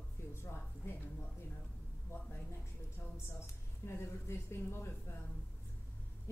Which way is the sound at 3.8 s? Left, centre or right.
Left.